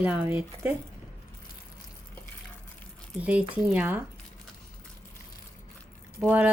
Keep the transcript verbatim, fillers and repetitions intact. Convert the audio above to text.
İlave etti. Zeytinyağı. Bu arada